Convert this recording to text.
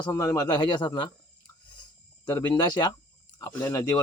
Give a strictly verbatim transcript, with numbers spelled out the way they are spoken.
असतात ना, मजा घ्यायची असतात ना, तर बिंदास या आपल्या नदीवर.